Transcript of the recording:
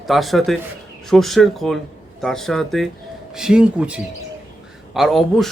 তার সাথে সর্ষের খোল, তার সাথে শিংকুচি, আর অবশ্যই।